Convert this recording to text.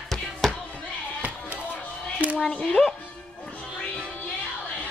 Do you want to eat it?